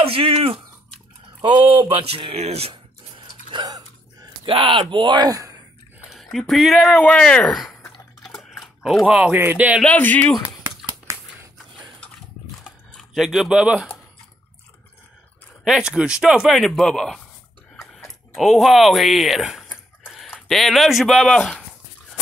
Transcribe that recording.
Loves you. Whole bunches. God, boy. You peed everywhere. Oh, Hoghead, Dad loves you. Is that good, Bubba? That's good stuff, ain't it, Bubba? Oh, Hoghead. Dad loves you, Bubba.